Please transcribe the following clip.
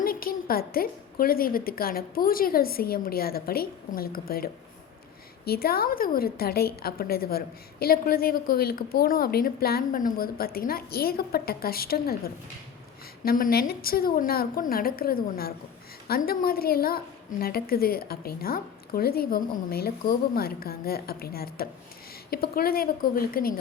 அன்னைக்குன்னு பார்த்து குலதெய்வத்துக்கான பூஜைகள் செய்ய முடியாதபடி உங்களுக்கு போயிடும். ஏதாவது ஒரு தடை அப்படின்றது வரும். இல்லை குலதெய்வ கோவிலுக்கு போகணும் அப்படின்னு பிளான் பண்ணும்போது பார்த்திங்கன்னா ஏகப்பட்ட கஷ்டங்கள் வரும். நம்ம நினச்சது ஒன்றா இருக்கும், நடக்கிறது ஒன்றா இருக்கும். அந்த மாதிரியெல்லாம் நடக்குது அப்படின்னா குலதெய்வம் உங்கள் மேலே கோபமாக இருக்காங்க அப்படின்னு அர்த்தம். இப்போ குலதெய்வ கோவிலுக்கு நீங்கள்